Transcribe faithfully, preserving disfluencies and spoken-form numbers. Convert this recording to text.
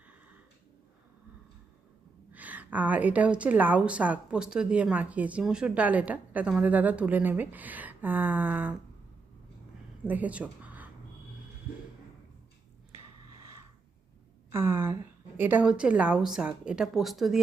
আর এটা হচ্ছে লাউ শাক, পোস্ত দিয়ে মাখিয়েছি, মুসুর ডাল। এটা এটা তোমাদের দাদা তুলে নেবে, দেখেছো। আর এটা হচ্ছে লাউ শাক, এটা পোস্ত দিয়ে।